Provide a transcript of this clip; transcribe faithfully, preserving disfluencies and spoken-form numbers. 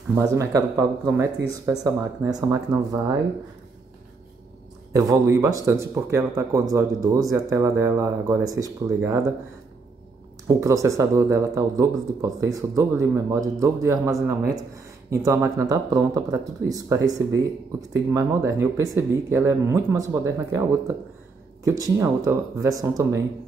Mas o Mercado Pago promete isso para essa máquina. Essa máquina vai evoluir bastante porque ela está com Android doze, a tela dela agora é seis polegadas, o processador dela está o dobro de potência, o dobro de memória, o dobro de armazenamento. Então a máquina está pronta para tudo isso, para receber o que tem de mais moderno. E eu percebi que ela é muito mais moderna que a outra, que eu tinha a outra versão também.